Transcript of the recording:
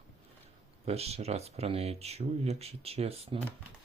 Перший раз про неї чую, якщо чесно.